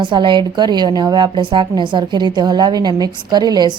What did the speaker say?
મસાલા add કરી અને હવે આપણે શાકને સરખી રીતે હલાવીને મિક્સ કરી લેશું.